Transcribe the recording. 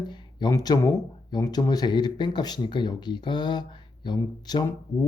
0.5, 0.5에서 A를 뺀 값이니까 여기가 0.5.